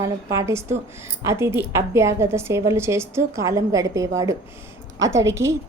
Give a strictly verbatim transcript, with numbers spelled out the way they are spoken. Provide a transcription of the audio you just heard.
పాటిస్తూ అతిథి అభ్యాగత సేవలు చేస్తూ కాలం గడిపేవాడు. అతడికి.